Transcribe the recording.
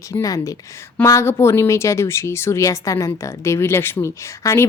नांदेल. माघ पौर्णिमेच्या दिवशी सूर्यास्तानंतर देवी लक्ष्मी आणि